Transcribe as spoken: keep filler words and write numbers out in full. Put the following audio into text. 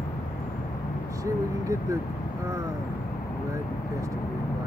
See if we can get the, uh, I'd be pissed if we